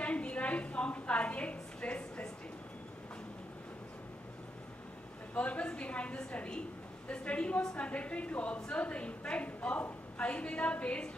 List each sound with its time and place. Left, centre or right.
0.0 s a woman's voice: left
5.3 s a woman's voice: left